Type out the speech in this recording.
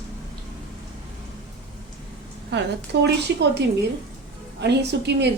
हळद, थोडीशी कोथिंबीर आणि ही सुकी मिरची.